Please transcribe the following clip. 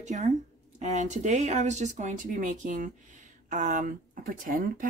Yarn. And today I was just going to be making a pretend